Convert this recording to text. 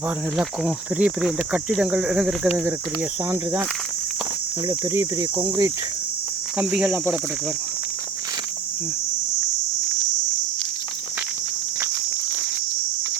பாருங்கள், எல்லாம் பெரிய பெரிய இந்த கட்டிடங்கள் இருந்திருக்கிறதுங்கிறக்குரிய சான்று தான். நல்ல பெரிய பெரிய கொங்கிரீட் கம்பிகள்லாம் போடப்பட்டிருக்கு பாருங்க.